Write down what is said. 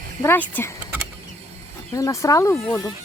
Здрасте. Вже насрали в воду.